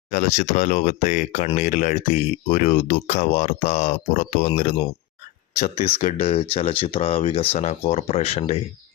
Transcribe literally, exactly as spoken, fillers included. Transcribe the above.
ചലച്ചിത്ര ലോകത്തെ കണ്ണീരിലാഴ്ത്തി ഒരു ദുഃഖ വാർത്ത പുറത്തു വന്നിരുന്നു. ഛത്തീസ്ഗഡ് ചലച്ചിത്ര വികസന കോർപ്പറേഷന്റെ.